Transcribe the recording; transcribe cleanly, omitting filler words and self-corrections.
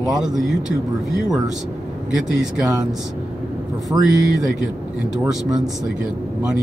A lot of the YouTube reviewers get these guns for free. They get endorsements, they get money.